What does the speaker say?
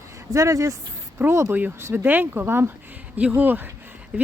Зараз я спробую швиденько вам його.